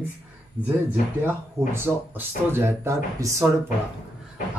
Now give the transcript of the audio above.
যে যেতিয়া সূৰ্য অস্ত যায়, তাৰ পিছৰে পৰা।